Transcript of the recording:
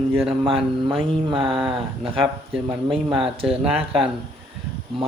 เยอรมันไม่มานะครับ เยอรมันไม่มาเจอหน้ากัน